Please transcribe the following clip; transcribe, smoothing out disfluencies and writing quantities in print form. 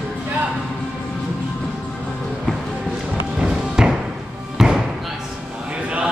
Go. Nice.